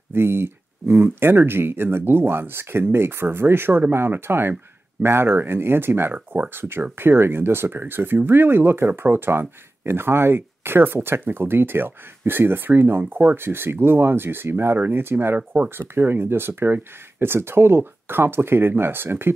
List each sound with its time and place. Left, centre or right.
0.1 s speech: right